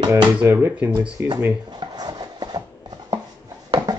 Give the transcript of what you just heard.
These Ripkens, excuse me.